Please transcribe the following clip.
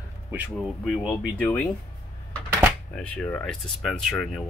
which we will be doing. There's your ice dispenser and your